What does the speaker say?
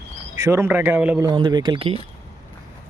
Showroom track available ఉంది వెహికల్కి.